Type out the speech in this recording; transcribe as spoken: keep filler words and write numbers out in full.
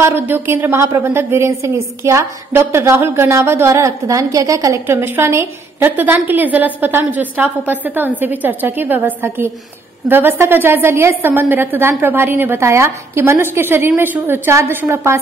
उद्योग केंद्र महाप्रबंधक वीरेंद्र सिंह इस्किया, डॉक्टर राहुल गणावा द्वारा रक्तदान किया गया। कलेक्टर मिश्रा ने रक्तदान के लिए जिला अस्पताल में जो स्टाफ उपस्थित था उनसे भी चर्चा की व्यवस्था की व्यवस्था का जायजा लिया। इस संबंध में रक्तदान प्रभारी ने बताया कि मनुष्य के शरीर में चार दशमलव पांच।